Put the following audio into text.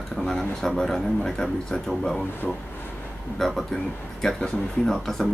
Ketenangan, kesabarannya, mereka bisa coba untuk dapetin tiket ke semifinal. Ke